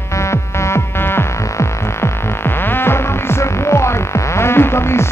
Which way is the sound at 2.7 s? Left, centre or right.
Left.